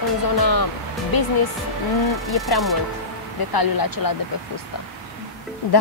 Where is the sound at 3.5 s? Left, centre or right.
Left.